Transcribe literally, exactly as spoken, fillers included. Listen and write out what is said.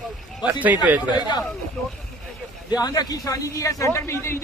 ایتھوں ہی پیچ گئے۔ ध्यान रखी शानी जी है सेंटर में इधर।